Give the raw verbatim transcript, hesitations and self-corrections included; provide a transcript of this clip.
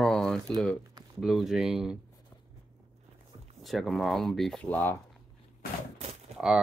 Bronze, look, blue jean. Check them out. I'm gonna be fly. All right.